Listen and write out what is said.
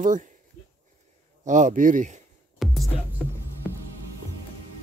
Oh, beauty. Steps.